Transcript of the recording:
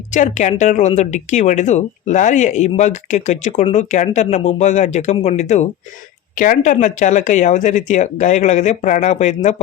Picture canter ಒಂದು ಡಿಕ್ಕಿ ಹೊಡೆದು ಲಾರಿಯ ಹಿಂಭಾಗಕ್ಕೆ ಕಚ್ಚಿಕೊಂಡು ಕ್ಯಾಂಟರ್ನ ಮುಂಭಾಗ ಜಖಂಗೊಂಡಿದ್ದು, ಕ್ಯಾಂಟರ್ನ ಚಾಲಕ ಯಾವುದೇ ರೀತಿಯ ಗಾಯಗಳಾಗದೆ ಪ್ರಾಣಾಪಾಯದಿಂದ.